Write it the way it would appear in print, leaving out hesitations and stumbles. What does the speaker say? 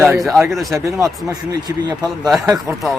Güzel. Arkadaşlar, benim hatırıma şunu 2000 yapalım da kurtulalım.